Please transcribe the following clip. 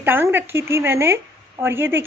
टांग रखी थी मैंने। और ये देखिए।